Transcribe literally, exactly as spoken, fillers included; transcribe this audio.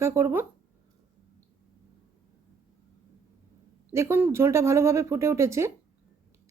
করব। দেখুন, ঝোলটা ভালোভাবে ফুটে উঠেছে।